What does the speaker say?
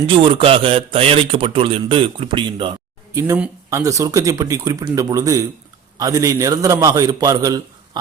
அஞ்சுவோருக்காக தயாரிக்கப்பட்டுள்ளது என்று குறிப்பிடுகின்றான். இன்னும் அந்த சொர்க்கத்தை பற்றி குறிப்பிடுகின்ற பொழுது அதிலே நிரந்தரமாக இருப்பார்கள்.